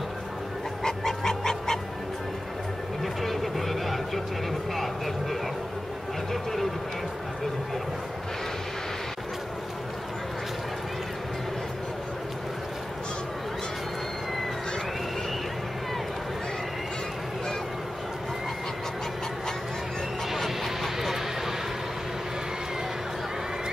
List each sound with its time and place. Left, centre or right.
0.8 s a sound: centre
3.0 s vehicle: centre
4.7 s music: centre
20.4 s vehicle: centre